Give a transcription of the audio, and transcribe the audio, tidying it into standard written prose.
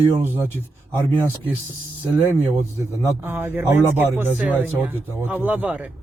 Значит, армянские селения вот это, Ага, вірменське Авлабари называется вот это. Вот. Авлабари.